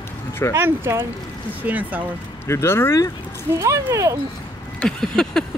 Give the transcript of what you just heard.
Try it. I'm done. It's sweet and sour. You're done already?